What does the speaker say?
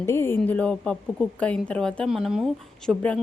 ఇందులో పప్పు కుక్ అయిన తర్వాత మనము శుభ్రంగా.